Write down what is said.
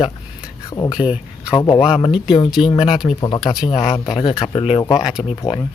โอเค เขาบอกว่ามันนิดเดียวจริงๆ ไม่น่าจะมีผลต่อการใช้งาน แต่ถ้าเกิดขับเร็วๆก็อาจจะมีผล